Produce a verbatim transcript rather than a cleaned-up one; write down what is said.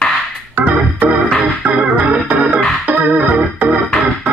(no speech)